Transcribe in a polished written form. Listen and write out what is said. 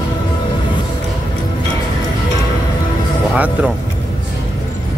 4.